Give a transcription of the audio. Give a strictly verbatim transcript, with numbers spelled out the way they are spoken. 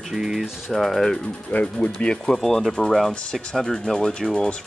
Uh, would be equivalent of around six hundred millijoules.